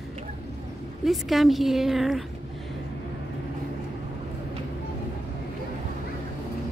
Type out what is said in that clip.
Please come here.